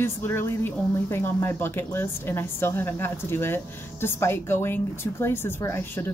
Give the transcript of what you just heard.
It's literally the only thing on my bucket list, and I still haven't got to do it, despite going to places where I should have.